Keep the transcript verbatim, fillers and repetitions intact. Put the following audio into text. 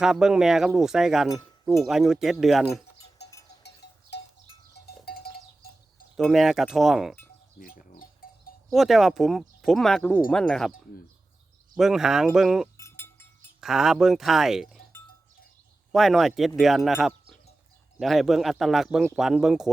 ครับเบิ้งแม่กับลูกใส่กัน ลูกอายุเจ็ดเดือน ตัวแม่กระท้อง แม่กระท้อง โอ้แต่ว่าผมผมมักลูกมันนะครับ อืม เบิ้งหางเบิ้งขาเบิ้งท้ายว่ายน้อยเจ็ดเดือนนะครับ เดี๋ยวให้เบิ้งอัตลักษณ์เบิ้งขวัญเบิ้งขน